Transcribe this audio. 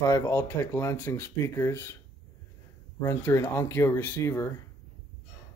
5 Altec Lansing speakers run through an Onkyo receiver.